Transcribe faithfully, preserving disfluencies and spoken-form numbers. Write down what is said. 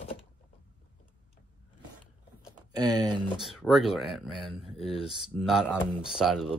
And regular Ant-Man is not on the side of the